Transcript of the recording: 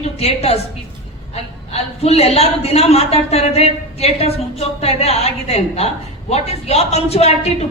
Theatres? ಅಲ್ಲಿ full ಎಲ್ಲಾರು ದಿನ ಮಾತಾಡ್ತಾ ಇರೋದೇ ಥಿಯೇಟರ್ಸ್ ಮುಚ್ಚೋಗ್ತಾ ಇದೆ, ಆಗಿದೆ ಅಂತ. What is your punctuality to